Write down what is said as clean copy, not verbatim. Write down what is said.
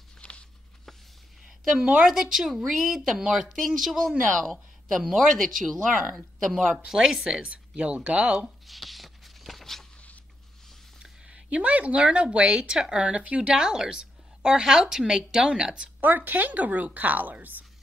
The more that you read, the more things you will know. The more that you learn, the more places you'll go. You might learn a way to earn a few dollars, or how to make donuts or kangaroo collars.